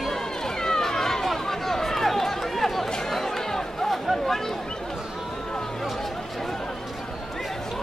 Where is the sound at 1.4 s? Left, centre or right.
Centre.